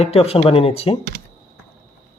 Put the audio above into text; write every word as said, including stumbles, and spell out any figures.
একটি অপশন বানিয়ে নিচ্ছি।